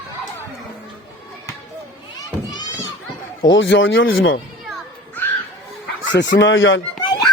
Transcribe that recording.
Oğuz oynuyorsunuz mu? Sesime gel.